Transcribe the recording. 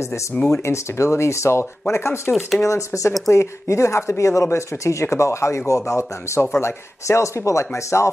This mood instability. So when it comes to stimulants specifically, you do have to be a little bit strategic about how you go about them. So for like salespeople like myself,